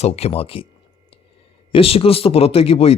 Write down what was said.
സൗഖ്യമാക്കി. യേശുക്രിസ്തു പുറത്തേക്ക് പോയി.